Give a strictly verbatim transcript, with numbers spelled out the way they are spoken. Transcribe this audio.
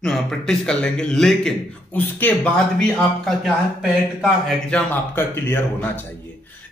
Practice कर लेंगे। लेकिन उसके बाद भी आपका क्या है, पैट का एग्जाम आपका क्लियर होना चाहिए।